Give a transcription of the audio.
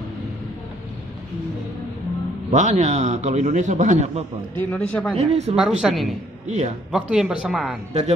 Banyak, kalau Indonesia banyak, Bapak. Di Indonesia banyak. Ini barusan ini? Iya. Waktu yang bersamaan. Dari jam